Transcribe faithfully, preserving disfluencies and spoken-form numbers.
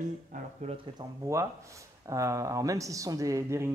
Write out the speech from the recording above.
alors que l'autre est en bois. Euh, alors même si ce sont des, des rings.